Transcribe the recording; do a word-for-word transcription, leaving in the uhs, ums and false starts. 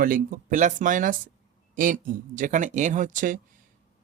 লিখব plus minus N E, যেখানে N হচ্ছে।